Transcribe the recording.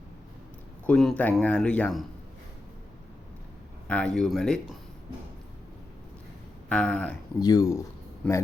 คุณแต่งงานหรือยัง Are you married? Are you married?